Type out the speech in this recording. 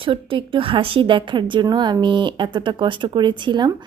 ছোট্ট একটু হাসি দেখার জন্য আমি এতটা কষ্ট করেছিলাম।